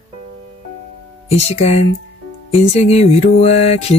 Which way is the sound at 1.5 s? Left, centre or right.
Centre.